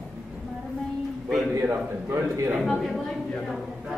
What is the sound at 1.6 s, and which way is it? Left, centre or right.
Speech, right.